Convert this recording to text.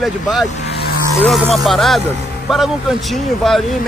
De bike, fazendo alguma parada, para num cantinho, vai ali,